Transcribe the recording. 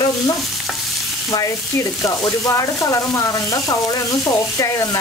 ഒന്ന് വഴറ്റിയെടുക്കുക. ഒരുപാട് കളർ മാറണ്ട, സവോള ഒന്ന് സോഫ്റ്റായി വന്നാൽ.